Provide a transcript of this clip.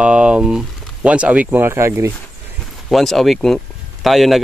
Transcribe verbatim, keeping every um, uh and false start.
Um, once a week mga kaagri. Once a week tayo nag